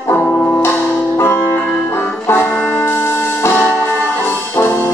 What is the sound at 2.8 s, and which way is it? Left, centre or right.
Music, left.